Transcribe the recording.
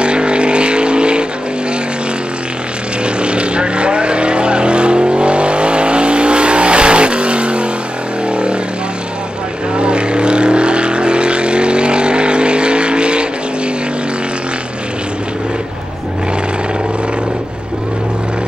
Quite a few laps.